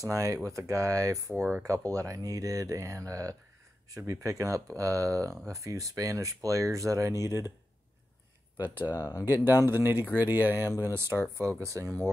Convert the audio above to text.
Night with a guy for a couple that I needed, and should be picking up a few Spanish players that I needed. But I'm getting down to the nitty-gritty. I am going to start focusing more.